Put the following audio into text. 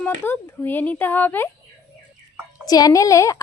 মতো ধুয়ে নিতে হবে। চ্যানেলে।